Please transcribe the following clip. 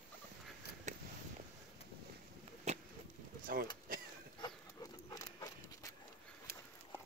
寒い。